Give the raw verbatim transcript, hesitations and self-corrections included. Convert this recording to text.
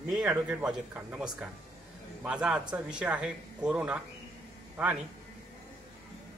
मी advocate Wajid Khan, नमस्कार. माझा आजचा विषय आहे कोरोना आणि.